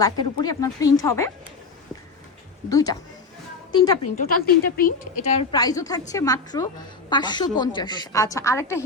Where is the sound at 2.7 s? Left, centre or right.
Centre.